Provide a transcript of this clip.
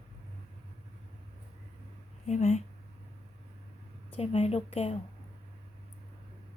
ใช่ไหม ใช่ไหมลูกแก้ว